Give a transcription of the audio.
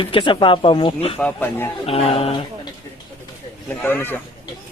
Ka sa papa mo. Ni papa niya. Ah. Ilang taon na siya?